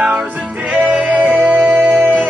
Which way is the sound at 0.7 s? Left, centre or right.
Right.